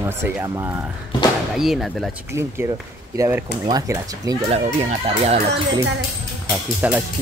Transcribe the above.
¿Cómo se llama? La gallina de la Chiclín. Quiero ir a ver cómo va, que la Chiclín yo la veo bien atareada, la Chiclín. Aquí está la Chiclín.